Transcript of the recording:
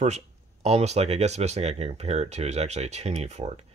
Almost like, I guess the best thing I can compare it to is actually a tuning fork.